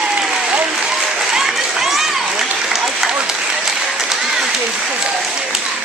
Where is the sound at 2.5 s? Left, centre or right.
Centre.